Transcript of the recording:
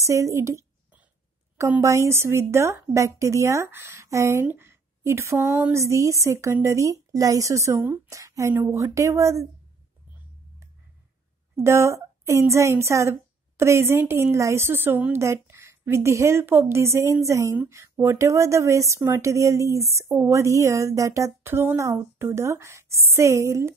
Cell, it combines with the bacteria and it forms the secondary lysosome, and whatever the enzymes are present in lysosome, that with the help of this enzyme, whatever the waste material is over here, that are thrown out to the cell.